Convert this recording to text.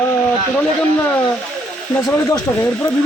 Totally এখন naturally 10 টাকা। এরপরে।